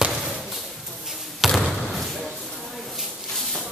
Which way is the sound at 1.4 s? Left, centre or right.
Centre.